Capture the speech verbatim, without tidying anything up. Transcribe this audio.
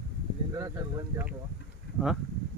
ಹಾಂ.